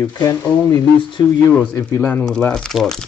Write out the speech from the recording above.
You can only lose €2 if you land on the last spot.